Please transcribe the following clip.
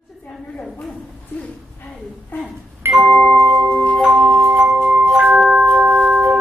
Here we go. 1, 2, ready, and.